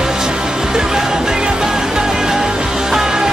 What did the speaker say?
You better think about it, baby.